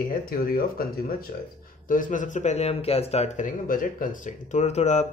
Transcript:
है theory of consumer choice. तो इसमें सबसे पहले हम क्या स्टार्ट करेंगे, बजट कंस्ट्रेंट। थोड़ा थोड़ा आप।